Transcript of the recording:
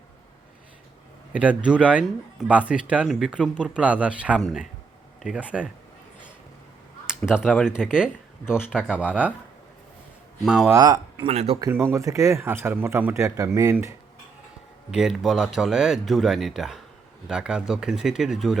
এটা Jurain bus stand, Bikrampur প্লাজার সামনে, ঠিক আছে। যাত্রাবাড়ি থেকে 10 টাকা ভাড়া। মাওয়া মানে দক্ষিণবঙ্গ থেকে আসার মোটামুটি একটা মেন গেট বলা চলে জুরাইন। এটা ঢাকা দক্ষিণ সিটির জুরাইন।